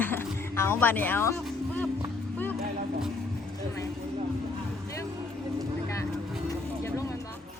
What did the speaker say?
เอาบาดนี้เอา เหยียบลงมันบ่